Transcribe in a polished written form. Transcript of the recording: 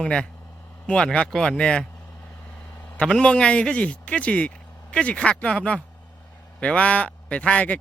เนี่ย ม่วนคักม่วนเนี่ย ถ้ามันมองไงก็สิคักเนาะครับเนาะ แปลว่าไปถ่าย